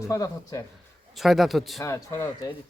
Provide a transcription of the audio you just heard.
ছয় দাঁত হচ্ছে আর কি। ছয় দাঁত হচ্ছে। হ্যাঁ, ছয় দাঁত হচ্ছে। এই যে।